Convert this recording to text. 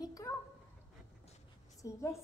Big girl? Say yes.